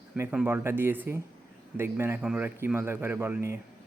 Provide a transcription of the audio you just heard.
আমি এখন বলটা দিয়েছি, দেখবেন এখন ওরা কি মজা করে বল নিয়ে।